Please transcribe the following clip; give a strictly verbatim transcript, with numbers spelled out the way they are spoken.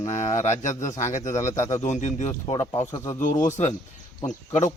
राज्यात जर सांगायचं झालं तर आता दोन तीन दिवस थोडा पावसाचा जोर ओसरण, पण कडक.